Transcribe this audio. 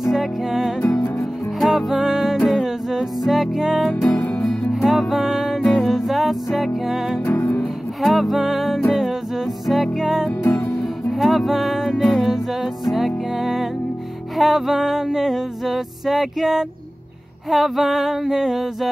Second. Heaven is a second. Heaven is a second. Heaven is a second. Heaven is a second. Heaven is a second. Heaven is a